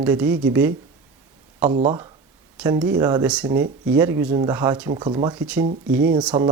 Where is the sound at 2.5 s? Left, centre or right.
Centre.